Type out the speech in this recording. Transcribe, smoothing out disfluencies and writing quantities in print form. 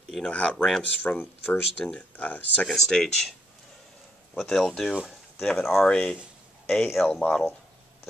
You know how it ramps from first and second stage. What they'll do, they have an RAAL model.